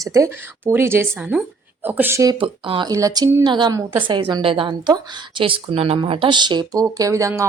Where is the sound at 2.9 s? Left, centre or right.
Right.